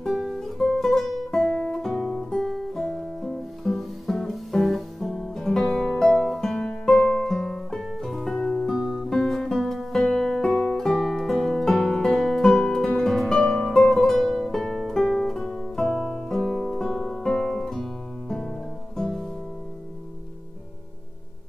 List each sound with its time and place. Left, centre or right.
0.0 s music: centre
13.4 s music: centre
13.7 s music: centre
15.4 s guitar: centre
18.9 s music: centre